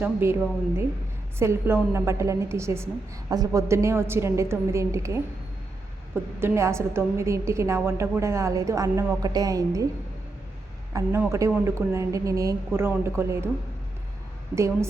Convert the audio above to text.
బీరువా ఉంది. సెల్ఫ్లో ఉన్న బట్టలన్నీ తీసేసినాం. అసలు పొద్దున్నే వచ్చిరండి 9ంటికి. పొద్దున్నే అసలు 9ంటికి నా వంట కూడా కాలేదు, అన్నం ఒకటే అయింది. అన్నం ఒకటే వండుకున్నానండి, నేనేం కూర వండుకోలేదు. దేవుని.